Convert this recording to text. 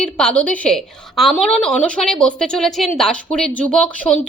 পাদদেশে আমরণ অনশনে বসতে চলেছেন দাসপুরের যুবক সন্তু।